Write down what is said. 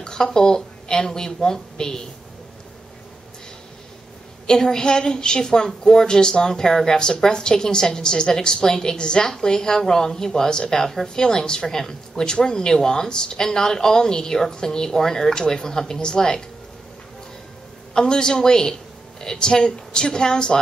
Couple, and we won't be. In her head, she formed gorgeous long paragraphs of breathtaking sentences that explained exactly how wrong he was about her feelings for him, which were nuanced and not at all needy or clingy or an urge away from humping his leg. I'm losing weight, 2 pounds.